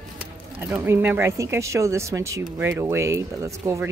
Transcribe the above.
I don't remember. I think I showed this one to you right away, but let's go over to